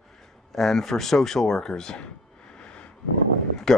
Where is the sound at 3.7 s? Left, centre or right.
Centre.